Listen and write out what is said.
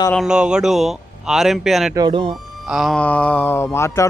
కాలంలో ఒకడు ఆర్ఎంపీ అనేటోడు మాట్లాడు.